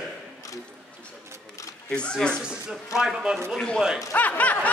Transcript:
This is a private moment. Look away.